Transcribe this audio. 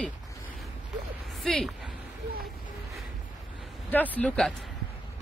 See. Just look at.